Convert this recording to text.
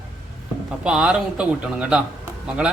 അപ്പോൾ 6 മുട്ട കൂട്ടണം കേട്ടോ മക്കളെ.